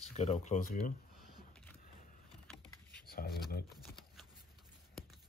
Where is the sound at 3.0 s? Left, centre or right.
Left.